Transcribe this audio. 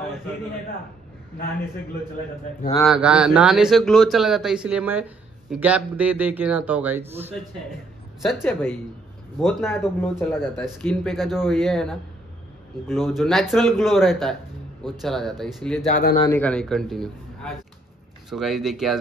है ना, नहाने से ग्लो चला जाता है। हाँ, नहाने से ग्लो चला जाता है, इसलिए मैं गैप दे दे के नहाता हूँ गाइस। वो सच है। सच है भाई, बहुत नहाया तो ग्लो चला जाता है। स्किन पे का जो ये है ना ग्लो, जो नेचुरल ग्लो रहता है वो चला जाता है, इसलिए ज्यादा नहाने का नहीं कंटिन्यू। आज सो गाइस देखिए आज।